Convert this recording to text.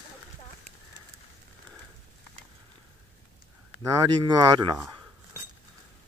ナーリングはあるな。